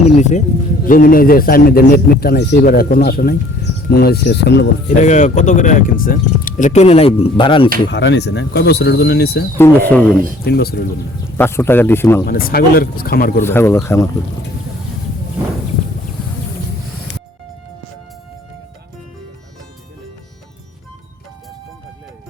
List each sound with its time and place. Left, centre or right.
0.2 s speech: left
4.9 s speech: left
7.9 s speech: left
9.6 s speech: centre
10.4 s speech: left
11.3 s speech: centre
12.2 s speech: left
13.4 s speech: centre